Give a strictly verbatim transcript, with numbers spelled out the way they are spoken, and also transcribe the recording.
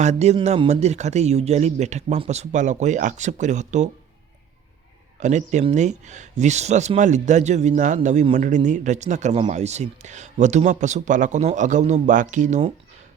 મહાદેવના મંદિર ખાતે યોજાયેલી બેઠકમાં પશુપાલકોએ આક્ષેપ કર્યો હતો અને તેમને વિશ્વાસમાં લીધા જ વિના નવી મંડળીની રચના કરવામાં આવી છે. વધુમાં પશુપાલકોનો અગાઉનો બાકીનો.